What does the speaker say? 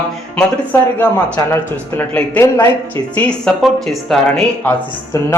మొదటిసారిగా మా ఛానల్ చూస్తున్నట్లయితే లైక్ చేసి సపోర్ట్ చేస్తారని ఆశిస్తున్నాం.